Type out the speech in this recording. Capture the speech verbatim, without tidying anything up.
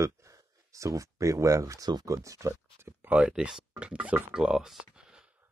Sort of bit where I sort of got distracted by this piece of glass.